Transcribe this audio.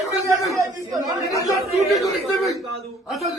It is your duty to receive it. అసలు.